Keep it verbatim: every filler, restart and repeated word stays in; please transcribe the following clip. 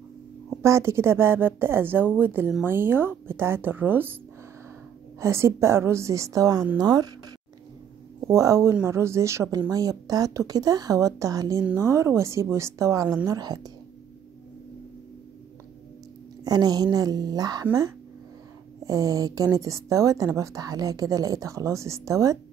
وبعد كده بقى ببدأ أزود المية بتاعة الرز. هسيب بقى الرز يستوي على النار، وأول ما الرز يشرب المية بتاعته كده هوطي عليه النار واسيبه يستوي على النار هادية. أنا هنا اللحمة آه كانت استوت، أنا بفتح عليها كده لقيتها خلاص استوت.